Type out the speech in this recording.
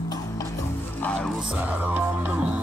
I will saddle on the